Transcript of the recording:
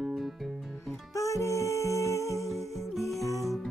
But in the end,